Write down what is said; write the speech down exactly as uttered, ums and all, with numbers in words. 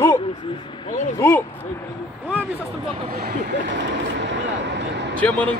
Nu! Nu! Bă, mi s-a strâmbat. Ce mănânc?